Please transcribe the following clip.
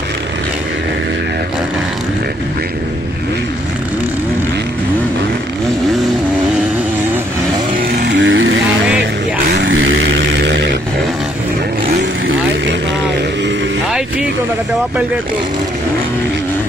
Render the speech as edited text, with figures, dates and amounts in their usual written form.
La bestia. Ay, mi madre. Ay, Kiko, que te va a perder tú.